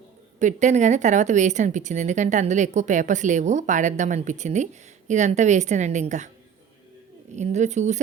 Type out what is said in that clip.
పెట్టాను కానీ తర్వాత వేస్ట్ అనిపించింది, ఎందుకంటే అందులో ఎక్కువ పేపర్స్ లేవు, పాడేద్దాం అనిపించింది. ఇదంతా వేస్టేనండి. ఇంకా ఇందులో చూసే.